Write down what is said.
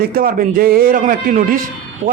দেখতে পারবেন যে এরকম একটি নোটিশ।